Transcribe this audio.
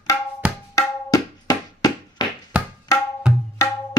(no speech)